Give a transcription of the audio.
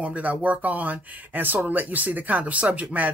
That I work on and sort of let you see the kind of subject matter.